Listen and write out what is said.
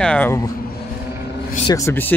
Всех собеседников.